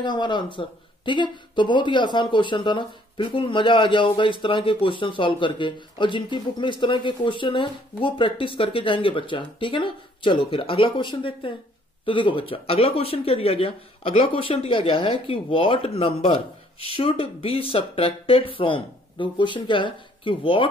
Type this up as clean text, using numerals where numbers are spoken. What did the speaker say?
हमारा आंसर। ठीक है, तो बहुत ही आसान क्वेश्चन था ना, बिल्कुल मजा आ गया होगा इस तरह के क्वेश्चन सॉल्व करके। और जिनकी बुक में इस तरह के क्वेश्चन है वो प्रैक्टिस करके जाएंगे बच्चा, ठीक है ना। चलो फिर अगला क्वेश्चन देखते हैं। तो देखो बच्चा, अगला क्वेश्चन क्या दिया गया, अगला क्वेश्चन दिया गया है कि what number should be subtracted from. तो क्वेश्चन क्या है कि व्हाट